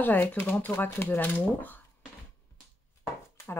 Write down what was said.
Avec le grand oracle de l'amour. Alors,